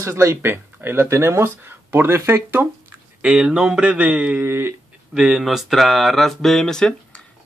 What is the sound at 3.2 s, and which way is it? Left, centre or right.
Speech, centre.